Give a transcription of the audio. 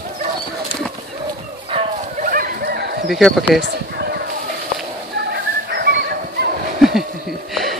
Be careful, Case.